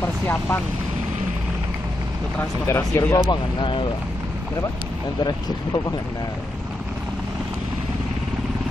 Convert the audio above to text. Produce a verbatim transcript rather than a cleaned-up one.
Persiapan untuk transportasi. Yang terakhir gua bang kenal. Kenapa? Yang terakhir gua bang kenal.